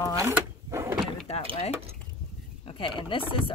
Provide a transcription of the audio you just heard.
On, move it that way. Okay, and this is